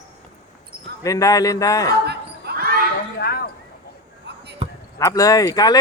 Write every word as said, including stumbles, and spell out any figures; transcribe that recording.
เล่นได้เล่นได้ รับเลยกล้าเล่น